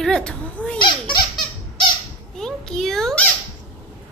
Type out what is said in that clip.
Favorite toy. Thank you.